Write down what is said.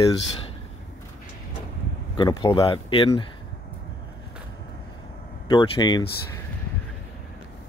Is going to pull that in. Door chains.